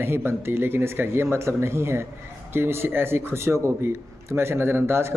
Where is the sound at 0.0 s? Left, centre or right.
Right.